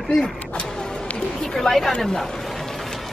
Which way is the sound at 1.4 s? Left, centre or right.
Centre.